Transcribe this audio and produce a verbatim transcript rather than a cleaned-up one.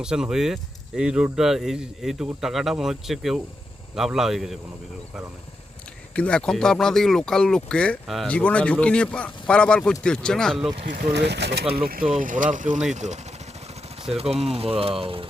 Sanction হয়ে এই রোডটা এই এইটুকু টাকাটা মনে হচ্ছে কেউ ঘাবলা হয়ে গেছে কোনো কিছু কারণে। কিন্তু এখন তো আপনাদের লোকাল লোককে জীবনের হ্যাঁ, local লোক- ঝুঁকি নিয়ে পা- পারাপার করতে হচ্ছে না। লোকাল লোক কী করবে? লোকাল লোক তো বলার কেউ নেই তো সেরকম। আহ,